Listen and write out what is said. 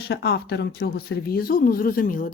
Автором цього сервізу, ну зрозуміло,